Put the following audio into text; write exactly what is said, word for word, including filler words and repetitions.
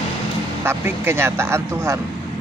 Tapi kenyataan Tuhan.